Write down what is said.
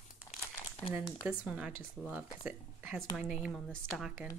And then this one I just love because it has my name on the stocking.